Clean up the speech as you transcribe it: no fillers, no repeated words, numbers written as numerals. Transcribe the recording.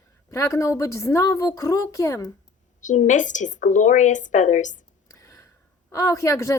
Pragnął być znowu krukiem. He missed his glorious feathers. Och, jakże.